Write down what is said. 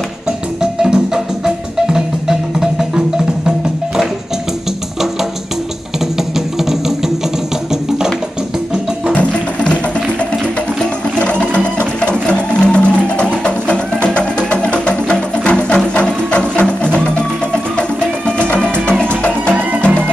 (no speech)